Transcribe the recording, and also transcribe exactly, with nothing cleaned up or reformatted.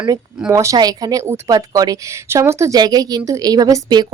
অনেক মশা এখানে উৎপাত করে। সমস্ত জায়গায় কিন্তু এইভাবে স্প্রে।